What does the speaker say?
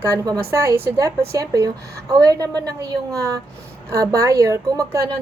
Magkano pamasahe. So, dapat siyempre yung aware naman ng iyong buyer kung magkano.